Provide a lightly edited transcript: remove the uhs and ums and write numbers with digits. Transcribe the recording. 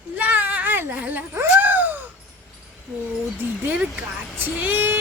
লা লা লা, বৌদিদের গাছে।